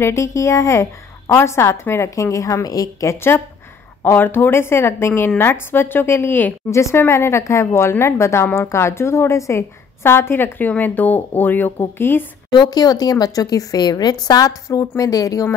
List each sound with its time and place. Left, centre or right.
0.0 s a woman's voice: left
6.7 s a woman's voice: left
12.4 s speech: left
14.2 s speech: left